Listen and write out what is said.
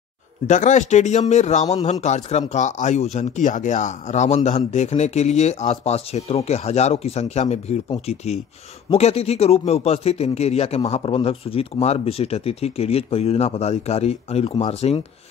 Dakra stadium में रावण दहन कार्यक्रम का आयोजन किया गया। रावण दहन देखने के लिए आसपास क्षेत्रों के हजारों की संख्या में भीड़ पहुंची थी। मुख्य अतिथि के रूप में उपस्थित इनके एरिया के महाप्रबंधक सुजीत कुमार, विशिष्ट अतिथि केडीएच परियोजना पदाधिकारी अनिल कुमार सिंह,